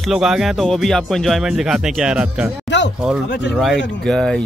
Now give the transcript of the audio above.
लोग आ गए हैं तो वो भी आपको एंजॉयमेंट दिखाते हैं क्या है रात का। All right guys.